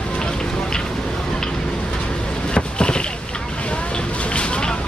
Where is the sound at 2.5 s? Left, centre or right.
Left.